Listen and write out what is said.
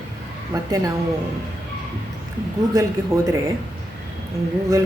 ಮತ್ತು ನಾವು ಗೂಗಲ್ಗೆ ಹೋದರೆ ಗೂಗಲ್.